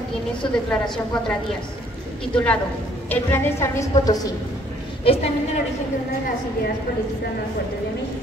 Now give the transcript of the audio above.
Tiene su declaración contra Díaz, titulado El Plan de San Luis Potosí. Es también el origen de una de las ideas políticas más fuertes de México.